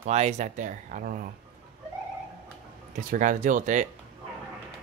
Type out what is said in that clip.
Why is that there? I don't know. Guess we're gonna have to deal with it.